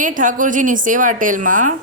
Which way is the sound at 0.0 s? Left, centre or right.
Right.